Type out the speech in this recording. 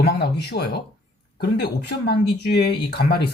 도망 나오기 쉬워요. 그런데 옵션 만기주의 이 감마.